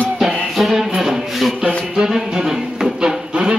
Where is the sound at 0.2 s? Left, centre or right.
Centre.